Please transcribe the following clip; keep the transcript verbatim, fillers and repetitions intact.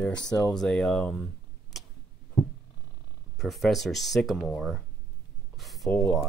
Ourselves a um, Professor Sycamore full.